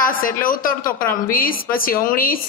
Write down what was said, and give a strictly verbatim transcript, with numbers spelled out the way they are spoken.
એટલે ઉતરતો ક્રમ, વીસ પછી ઓગણીસ.